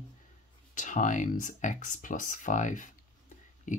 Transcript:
Times x plus 5.